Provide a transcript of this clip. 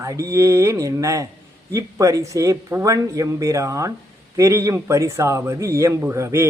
அடியேன் என்ன இப்பரிசே புவன் எம்பிரான் தெரியும் பரிசாவது இயம்புகவே.